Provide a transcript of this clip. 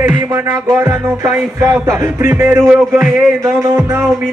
Rimando agora não tá em falta. Primeiro eu ganhei, não, não, não.